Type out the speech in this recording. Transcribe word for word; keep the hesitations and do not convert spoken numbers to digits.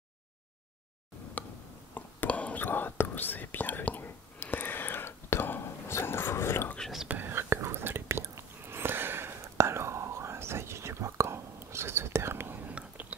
Bonsoir à tous et bienvenue dans ce nouveau vlog, j'espère que vous allez bien. Alors, ça y est, les vacances se terminent.